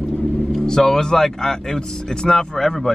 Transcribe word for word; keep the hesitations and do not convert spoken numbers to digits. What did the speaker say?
So it was like, I, it's, it's not for everybody.